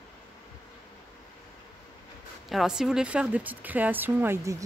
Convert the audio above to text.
Alors si vous voulez faire des petites créations avec des